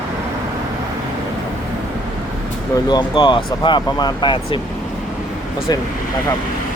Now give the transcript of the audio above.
โดยรวมก็สภาพประมาณ 80%นะครับ